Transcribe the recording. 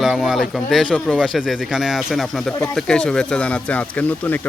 আসসালামু আলাইকুম। দেশ ও প্রবাসে যে যেখানে আছেন আপনাদের প্রত্যেককেই শুভেচ্ছা জানাচ্ছে আজকের নতুন একটা।